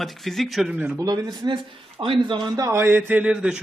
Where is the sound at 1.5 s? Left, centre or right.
Right.